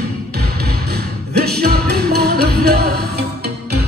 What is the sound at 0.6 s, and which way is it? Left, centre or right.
Music, right.